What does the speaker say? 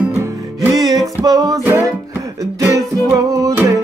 He exposed this rose.